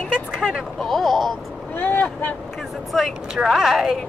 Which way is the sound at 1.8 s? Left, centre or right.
Left.